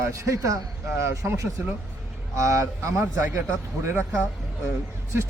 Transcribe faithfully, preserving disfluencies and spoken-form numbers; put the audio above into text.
সেইটা সমস্যা ছিল। আর আমার জায়গাটা ধরে রাখা চেষ্টা।